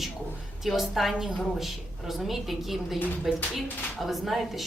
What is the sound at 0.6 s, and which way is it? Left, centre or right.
A woman's voice, centre.